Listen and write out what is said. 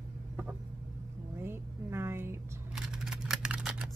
Late night.